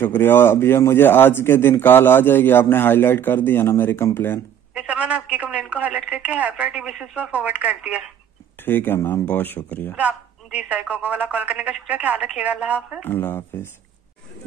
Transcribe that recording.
शुक्रिया। अब ये मुझे आज के दिन कॉल आ जाएगी, आपने हाईलाइट कर दिया ना मेरी कंप्लेन? जी सर, मैंने आपकी कंप्लेन को हाईलाइट करके high priority basis पर फॉरवर्ड कर दिया। ठीक है मैम, बहुत शुक्रिया। आप जी sir, cocoa Cola call करने का शुक्रिया, ख्याल रखिएगा, अल्लाह हाफिज़। अल्लाह हाफिज़।